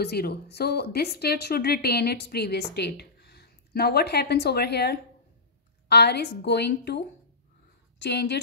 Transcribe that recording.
0. So this state should retain its previous state. Now what happens over here? R is going to change its